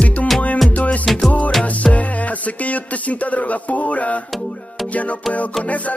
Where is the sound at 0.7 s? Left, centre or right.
Left.